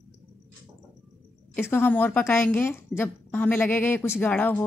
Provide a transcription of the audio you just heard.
इसको हम और पकाएंगे जब हमें लगेगा ये कुछ गाढ़ा हो।